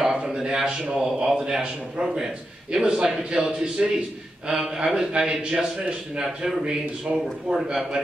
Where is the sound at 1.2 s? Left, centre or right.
Centre.